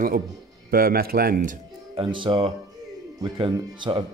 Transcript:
A little bare metal end, and so we can sort of